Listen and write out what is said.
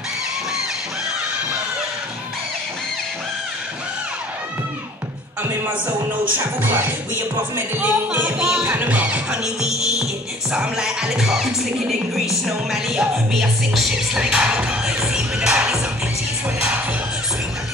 I'm in my zone, no travel club. We above Medellin, near me in Panama. Honey, we eating something like Alica. Slicker than grease, no Malia. Me, I sink ships like Annika. See where the valleys are. Cheese wanna lick ya. Sweet like.